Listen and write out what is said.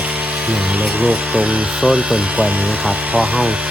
หญ้ารกๆ ตรงโซนต้นกล้วยนี่นะครับ พอเฮา